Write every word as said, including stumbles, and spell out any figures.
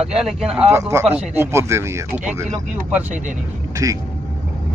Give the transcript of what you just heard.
गया, लेकिन आग ऊपर से ऊपर देनी है, ऊपर एक किलो की ऊपर से ही देनी थी। ठीक।